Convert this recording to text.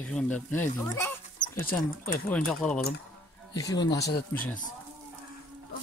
2 günde ne diyeyim? Geçen hep oyuncaklar aldım. 2 günde haşat etmişsiniz.